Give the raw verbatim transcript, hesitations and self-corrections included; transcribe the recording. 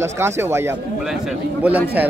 कहाँ से हो भाई आप? बुलंदशहर। बुलंदशहर।